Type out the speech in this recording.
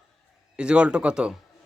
Is equal to কত?